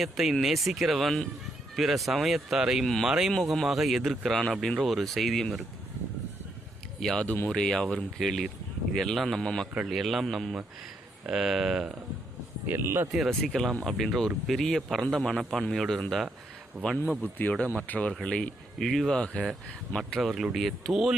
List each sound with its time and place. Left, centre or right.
0.0 s speech: centre
7.0 s speech: centre
12.6 s speech: right
13.1 s speech: centre
17.7 s speech: centre
20.0 s speech: centre